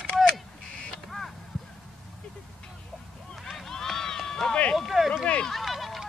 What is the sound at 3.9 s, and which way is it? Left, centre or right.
Run, centre.